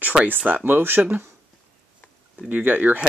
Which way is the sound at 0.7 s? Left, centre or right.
Right.